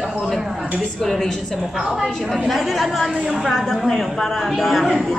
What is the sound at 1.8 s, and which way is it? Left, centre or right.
Speech, centre.